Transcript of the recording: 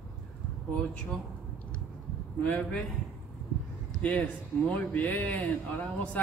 8, 9, 10. Muy bien. Ahora vamos a